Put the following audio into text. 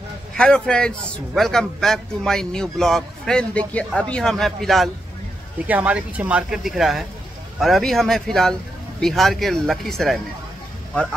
Hello friends, welcome back to my new blog. Friend देखिए, अभी हम हैं फिलहाल, देखिए हमारे पीछे मार्केट दिख रहा है और अभी हम हैं फिलहाल बिहार के लखीसराय में। और।